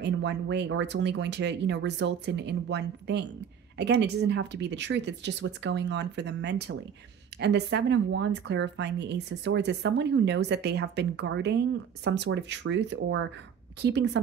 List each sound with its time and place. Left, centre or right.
0.0 s speech: right